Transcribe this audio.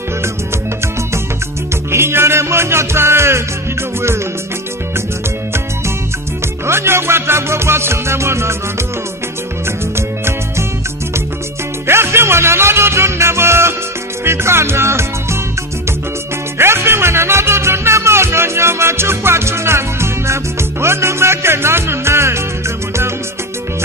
Inyere m onye ọta idowe. Onye gwata gbogbo sị nne m nọ n'ọnụ. Efi nwere n'ọdụdụ nne m biko na. Efi nwere n'ọdụdụ nne m na onye ọma Chukwu achụ na nne m. Onu meke na ọnụ na.